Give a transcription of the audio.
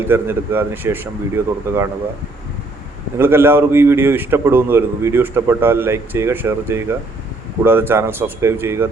തിരഞ്ഞെടുക്കുക. അതിനുശേഷം വീഡിയോ തുറന്ന് കാണുക. നിങ്ങൾക്കെല്ലാവർക്കും ഈ വീഡിയോ ഇഷ്ടപ്പെടുമെന്ന് കരുതുന്നു. വീഡിയോ ഇഷ്ടപ്പെട്ടാൽ ലൈക്ക് ചെയ്യുക, ഷെയർ ചെയ്യുക, കൂടാതെ ചാനൽ സബ്സ്ക്രൈബ് ചെയ്യുക.